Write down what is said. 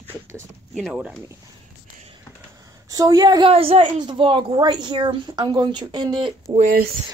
Put this, you know what I mean. So yeah, guys, that ends the vlog right here. I'm going to end it with